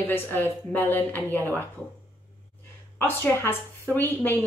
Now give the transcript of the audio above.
Of melon and yellow apple. Austria has three main